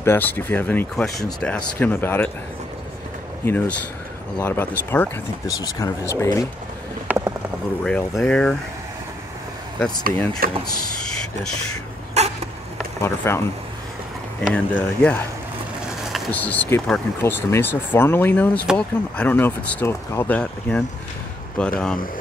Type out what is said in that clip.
Best if you have any questions to ask him about it. He knows a lot about this park. I think this was kind of his baby. A little rail there. That's the entrance-ish water fountain. And yeah, this is a skate park in Costa Mesa, formerly known as Volcom. I don't know if it's still called that again, but